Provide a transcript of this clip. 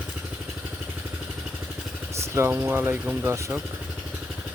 আসসালামু আলাইকুম দর্শক।